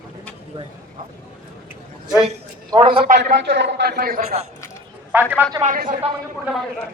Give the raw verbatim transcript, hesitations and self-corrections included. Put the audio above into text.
थोडस पाठीमागचे लोक पाठीमागे सरका, पाठीमागचे मागे सरका म्हणजे पुढे मागे सरका.